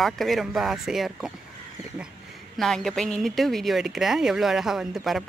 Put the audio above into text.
பார்க்கவே ரொம்ப ஆசையாக இருக்கும். இருங்க, நான் இங்கே போய் நின்றுட்டு வீடியோ எடுக்கிறேன். எவ்வளோ அழகாக வந்து.